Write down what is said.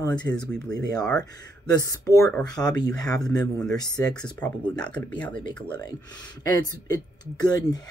Talented as we believe they are, the sport or hobby you have them in when they're 6 is probably not going to be how they make a living. And it's good and